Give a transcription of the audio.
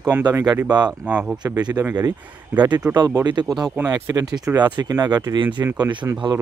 কম দামি গাড়ি বা হোক সে বেশি দামি গাড়ি, গাড়িটির টোটাল বডিতে কোথাও কোনো অ্যাক্সিডেন্ট হিস্টোরি আছে কিনা, গাড়িটির ইঞ্জিন কন্ডিশন ভালো।